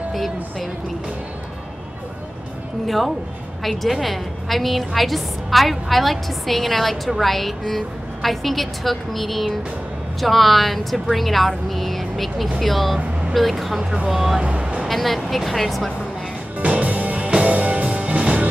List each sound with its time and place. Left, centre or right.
0.1 s speech: centre
3.6 s a woman's voice: centre
14.4 s music: right
14.9 s speech: centre
16.5 s music: right